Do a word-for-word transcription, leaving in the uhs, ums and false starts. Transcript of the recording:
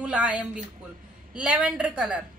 मुलायम बिल्कुल, lavender colour.